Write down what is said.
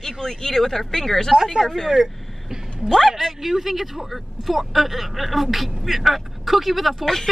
Equally eat it with our fingers. It's finger food. What? You think it's for cookie with a fork?